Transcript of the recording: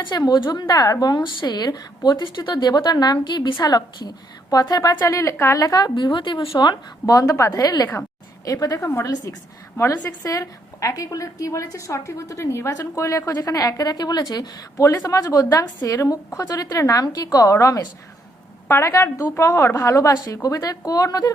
আছে মজুমদার বংশের প্রতিষ্ঠিত দেবতার নাম কি? বিশালক্ষী। পথের পাঁচালী কার লেখা? বিভূতিভূষণ বন্দ্যোপাধ্যায়ের লেখা। এরপর দেখো মডেল 6। মডেল 6-এর একে কি বলেছে? সঠিক উত্তরটি নির্বাচন করে লেখো, যেখানে একের একে বলেছে পল্লী সমাজ গদ্যাংশের মুখ্য চরিত্রের নাম কি? ক রমেশ। পাড়াগার দুপ্রহর ভালোবাসি কবিতায় কোন নদীর